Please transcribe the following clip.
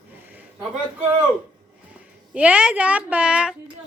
এই যে আব্বা।